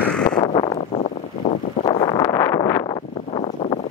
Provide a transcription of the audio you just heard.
(no speech)